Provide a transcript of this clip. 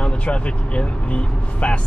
The traffic in the fast